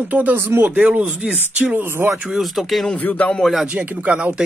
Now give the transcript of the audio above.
Todas modelos de estilos Hot Wheels, então quem não viu, dá uma olhadinha aqui no canal, tem.